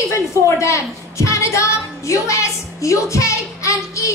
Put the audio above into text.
Even for them, Canada, US, UK, and